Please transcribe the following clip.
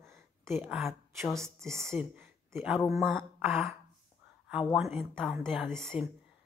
They are just the same. The aroma are one in town. They are the same.